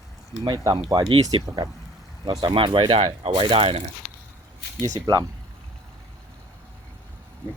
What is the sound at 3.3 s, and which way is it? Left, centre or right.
Speech, right.